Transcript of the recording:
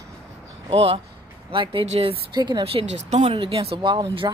Or like they just picking up shit and just throwing it against the wall and dropping.